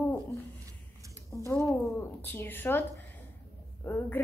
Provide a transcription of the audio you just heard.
Blue t-shirt.